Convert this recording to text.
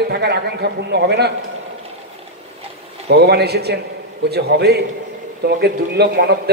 থাকার আকাঙ্ক্ষা পূর্ণ হবে না? ভগবান এসেছেন, বলছে হবে, তোমাকে দুর্লভ মানব।